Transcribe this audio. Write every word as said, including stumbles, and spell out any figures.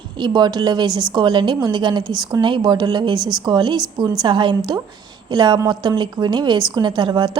ఈ బాటిల్లో వేసేసుకోవాలండి. ముందుగానే తీసుకున్న ఈ బాటిల్లో వేసేసుకోవాలి. స్పూన్ సహాయంతో ఇలా మొత్తం లిక్విడ్ని వేసుకున్న తర్వాత.